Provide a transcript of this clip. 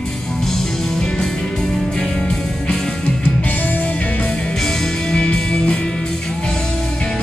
(no speech)